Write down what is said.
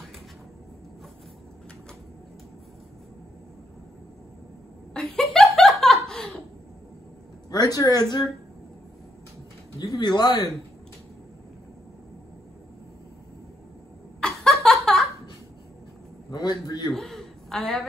Write your answer. You can be lying. I'm waiting for you. I have